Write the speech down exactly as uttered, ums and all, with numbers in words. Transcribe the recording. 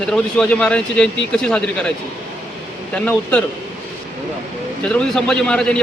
छत्रपती शिवाजी महाराजांची जयंती कशी साजरी करायची? त्यांना उत्तर, छत्रपती संभाजी महाराजांनी.